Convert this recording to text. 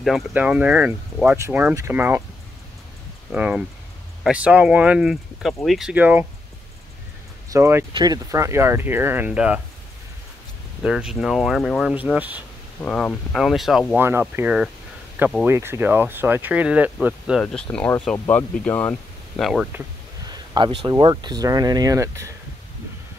Dump it down there and watch the worms come out. I saw one a couple weeks ago, so I treated the front yard here, and there's no armyworms in this. I only saw one up here a couple weeks ago, so I treated it with just an Ortho Bug Be Gone. That worked, obviously worked, because there aren't any in it.